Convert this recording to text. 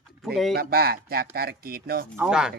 ผู้ใด เลขบ้าๆ จากการะเกดเนาะ เอา จ้า